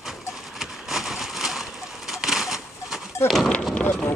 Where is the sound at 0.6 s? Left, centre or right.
Centre.